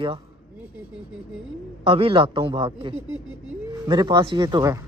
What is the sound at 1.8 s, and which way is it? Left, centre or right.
Speech, centre.